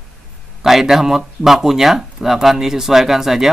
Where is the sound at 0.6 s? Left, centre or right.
Centre.